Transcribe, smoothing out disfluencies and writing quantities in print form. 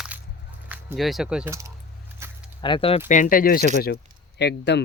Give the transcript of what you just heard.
જોઈ શકો છો. અને તમે પેન્ટે જોઈ શકો છો એકદમ.